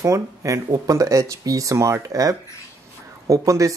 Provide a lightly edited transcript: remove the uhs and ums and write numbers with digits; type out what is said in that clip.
Phone and open the HP Smart app. Open this.